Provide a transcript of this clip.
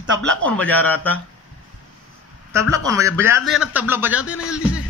तबला कौन बजा रहा था? तबला कौन बजा देना, तबला बजा देना जल्दी से।